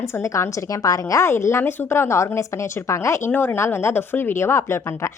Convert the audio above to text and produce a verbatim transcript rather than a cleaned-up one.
வந்து காமிச்சிருக்கேன் பாருங்கள். எல்லாமே சூப்பராக வந்து ஆர்கனைஸ் பண்ணி வச்சிருப்பாங்க. இன்னொரு நாள் வந்து அதை ஃபுல் வீடியோவாக அப்லோட் பண்ணுறேன்.